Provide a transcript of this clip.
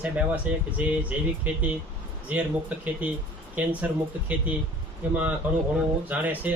સાહેબ આવ્યા છે કે જે જૈવિક ખેતી, ઝેર મુક્ત ખેતી, કેન્સર મુક્ત ખેતી એમાં ઘણું ઘણું જાણે છે.